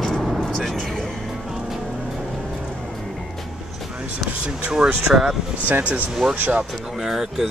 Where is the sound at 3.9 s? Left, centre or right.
Right.